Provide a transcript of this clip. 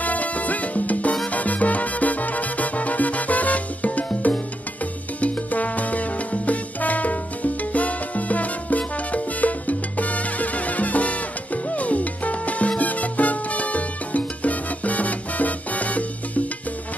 Sí.